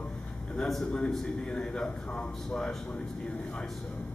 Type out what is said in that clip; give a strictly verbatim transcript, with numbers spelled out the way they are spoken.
And that's at linux D N A dot com slash Linux D N A I S O.